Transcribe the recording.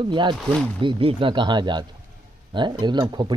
तुम यार, तुम बीच में कहाँ जात हो, हैं? एकदम खोपड़ी।